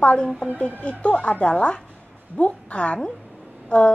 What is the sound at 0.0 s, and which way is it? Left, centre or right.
Speech, left.